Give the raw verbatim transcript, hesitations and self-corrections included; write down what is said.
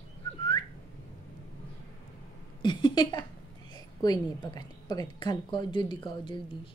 कोई नहीं, पकड़ पकड़, खा लो, खाओ जल्दी, खाओ जल्दी।